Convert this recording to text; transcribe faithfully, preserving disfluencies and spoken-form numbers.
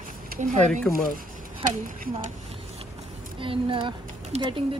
In Hari Kumar. Hari Kumar. In uh, getting the